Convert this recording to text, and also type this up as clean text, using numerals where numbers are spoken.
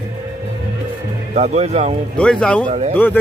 Tá 2x1. 2x1.